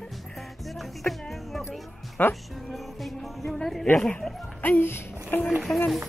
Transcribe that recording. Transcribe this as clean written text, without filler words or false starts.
Hah? Ya kah? Ai, tangan, tangan.